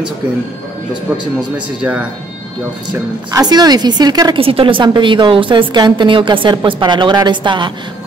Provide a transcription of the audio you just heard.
Pienso que en los próximos meses ya oficialmente. ¿Ha sido difícil? ¿Qué requisitos les han pedido ustedes que han tenido que hacer pues para lograr esta